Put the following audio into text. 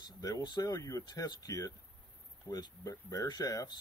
They will sell you a test kit with bare shafts.